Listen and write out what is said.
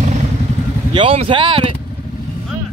You almost had it.